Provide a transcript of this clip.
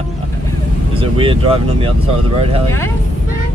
Is it weird driving on the other side of the road, Hallie? Yes.